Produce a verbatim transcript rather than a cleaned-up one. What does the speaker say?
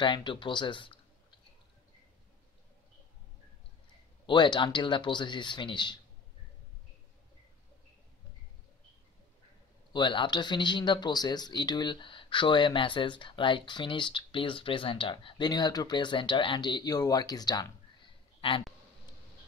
Time to process. Wait until the process is finished. Well, after finishing the process, it will show a message like finished, please press enter. Then you have to press enter and your work is done. And